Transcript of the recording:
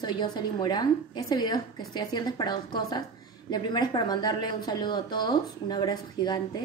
Soy Jocelyn Morán. Este video que estoy haciendo es para dos cosas. La primera es para mandarle un saludo a todos, un abrazo gigante.